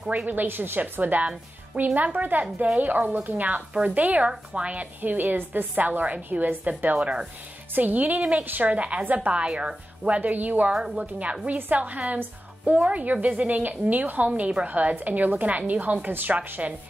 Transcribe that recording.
great relationships with them, remember that they are looking out for their client, who is the seller and who is the builder. So you need to make sure that as a buyer, whether you are looking at resale homes or you're visiting new home neighborhoods and you're looking at new home construction,